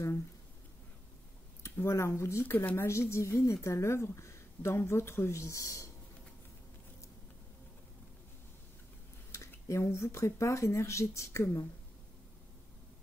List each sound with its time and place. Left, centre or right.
1.6 s speech: left
9.3 s speech: left